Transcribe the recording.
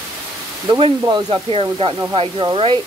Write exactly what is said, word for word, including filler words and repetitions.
The wind blows up here, we got no hydro, right?